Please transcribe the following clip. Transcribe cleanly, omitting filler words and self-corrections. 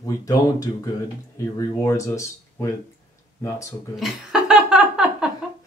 We don't do good, he rewards us with not so good.